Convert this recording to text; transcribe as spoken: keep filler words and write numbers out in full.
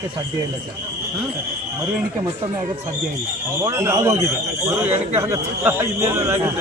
ಸಾಧ್ಯ ಇಲ್ಲ ಸರ್. ಮರು ಎಣಿಕೆ ಮತ್ತೊಮ್ಮೆ ಆಗೋದು ಸಾಧ್ಯ ಇಲ್ಲ, ಈಗ ಆಗೋಗಿದೆ. ಮರು ಎಣಿಕೆ ಆಗುತ್ತೆ, ಇನ್ನೇನಾಗುತ್ತೆ.